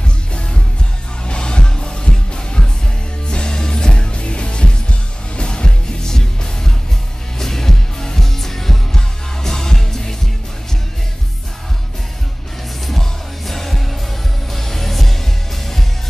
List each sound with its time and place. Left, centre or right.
0.3 s music: left
13.5 s music: centre